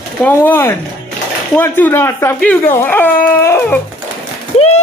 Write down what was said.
1 1. 1 2 non-stop. Keep going. Oh! Woo!